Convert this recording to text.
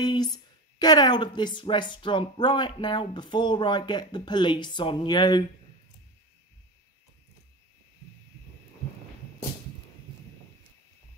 Get out of this restaurant right now before I get the police on you.